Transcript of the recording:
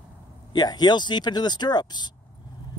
Yeah, heels deep into the stirrups.